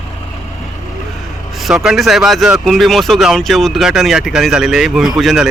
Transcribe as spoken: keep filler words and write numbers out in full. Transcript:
सोकंडी साहेब, आज कुणबी महोत्सव ग्राउंडचे उद्घाटन या ठिकाणी झालेले आहे, भूमिपूजन झाले.